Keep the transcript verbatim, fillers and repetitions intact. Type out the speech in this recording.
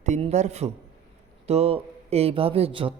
তিনবার ফু। তো এইভাবে যত।